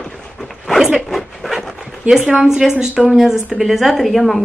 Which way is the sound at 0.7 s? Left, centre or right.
Centre.